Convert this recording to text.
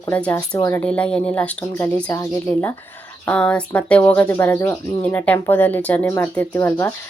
ಕೂಡ ಜಾಸ್ತಿ ಓಡಾಡಿಲ್ಲ, ಏನಿಲ್ಲ, ಅಷ್ಟೊಂದು ಗಲೀಜು ಆಗಿರಲಿಲ್ಲ. ಮತ್ತು ಹೋಗೋದು ಬರೋದು, ಇನ್ನು ಟೆಂಪೋದಲ್ಲಿ ಜರ್ನಿ ಮಾಡ್ತಿರ್ತೀವಲ್ವ.